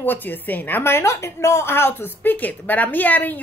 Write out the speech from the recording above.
What you're saying. I might not know how to speak it, but I'm hearing.